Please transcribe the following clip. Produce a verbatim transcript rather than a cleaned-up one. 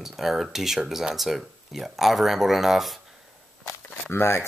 or t-shirt design. So yeah, I've rambled enough. Max.